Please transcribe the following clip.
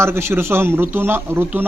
मार्गशीर्षोहम ऋतूना.